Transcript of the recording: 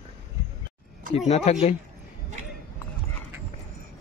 कितना थक गई?